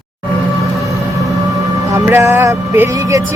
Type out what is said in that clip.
আমরা বেরিয়ে গেছি।